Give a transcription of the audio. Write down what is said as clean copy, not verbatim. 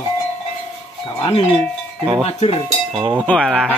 Gak wani, ini majer. Oh, alah.